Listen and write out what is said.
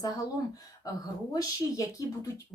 Загалом гроші, які будуть.